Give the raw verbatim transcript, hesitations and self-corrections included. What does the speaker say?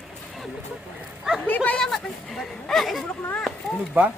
Hindi ba yan? Ay, bulok na nga. Hinog ba?